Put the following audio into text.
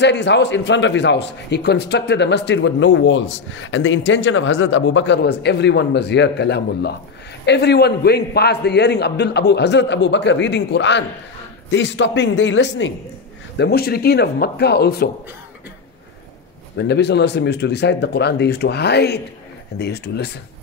His house, in front of his house, he constructed a masjid with no walls. And the intention of Hazrat Abu Bakr was everyone must hear Kalamullah. Everyone going past, they hearing Hazrat Abu Bakr reading Quran. They stopping, they listening. The mushrikeen of Makkah also. When Nabi Sallallahu Alaihi Wasallam used to recite the Quran, they used to hide and they used to listen.